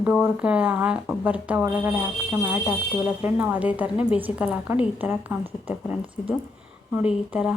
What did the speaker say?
Door ಬರ್ತಾ ಒಳಗಡೆ ಹಾಕೋಕ್ಕೆ ಮ್ಯಾಟ್ ಹಾಕ್ತೀವಲ್ಲ ಫ್ರೆಂಡ್, ನಾವು ಅದೇ ಥರನೇ ಬೇಸಿಕಲ್ಲಿ ಹಾಕೊಂಡು ಈ ಥರ ಕಾಣಿಸುತ್ತೆ ಫ್ರೆಂಡ್ಸ್. ಇದು ನೋಡಿ ಈ ಥರ.